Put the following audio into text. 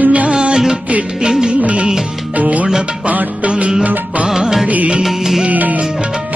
ഞാലു കെട്ടി നീ ഓണപ്പാട്ടൊന്നു പാടി.